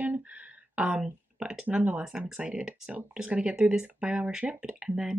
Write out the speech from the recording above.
But nonetheless, I'm excited. So just gotta get through this 5-hour shift and then